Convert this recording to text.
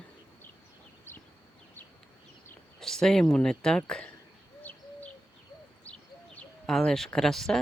Все йому не так. Але ж краса.